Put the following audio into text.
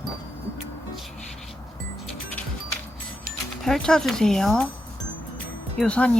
펼쳐주세요. 요선이.